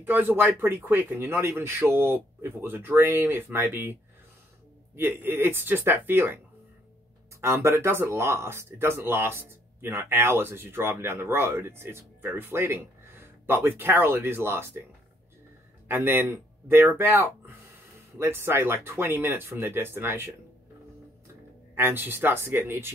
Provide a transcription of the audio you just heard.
It goes away pretty quick, and you're not even sure if it was a dream, if maybe, yeah, it's just that feeling. But it doesn't last. It doesn't last, you know, hours as you're driving down the road. It's very fleeting. But with Carol, it is lasting. And then they're about, let's say, like 20 minutes from their destination. And she starts to get an itchy